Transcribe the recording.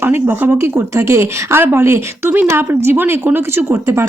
অনেক বকাবকি করতে থাকে আর বলে, তুমি না জীবনে কোনো কিছু করতে পারছো।